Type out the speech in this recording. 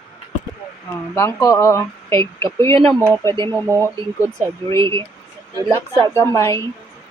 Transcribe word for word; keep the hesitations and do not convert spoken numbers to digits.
Oh, bangko oh. Kay kapuyo na mo, pwede mo mo lingkod sa diri. Relax sa gamay.